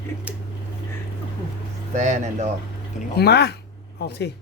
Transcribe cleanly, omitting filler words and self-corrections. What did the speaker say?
Stand and draw ตัวนี้ออก มา ออกสิ